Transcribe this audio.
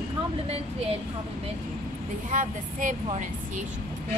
Complimentary and complimentary, they have the same pronunciation.